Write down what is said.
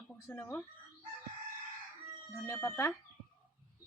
কিছু নেব ধনিয়া পাতা।